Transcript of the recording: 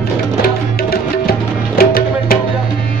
(no speech)